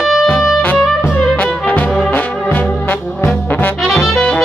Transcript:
(no speech)